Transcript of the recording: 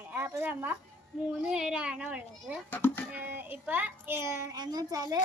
അപ്പോൾ നമ്മ മൂന്ന് പേരാണ് ഉള്ളത്. ഇപ്പം എന്ന് വെച്ചാൽ.